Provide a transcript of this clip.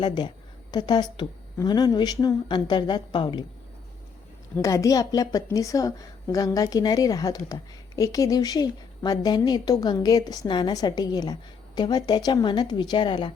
द्या. तथास्तु म्हणून विष्णू अंतर्धान पावले. गाधी आपल्या पत्नीसह गंगाकिनारी राहत होता. एके दिवशी मध्यान्ही तो गंगेत स्नानासाठी गेला. तेव्हा त्याच्या मनात विचार आला.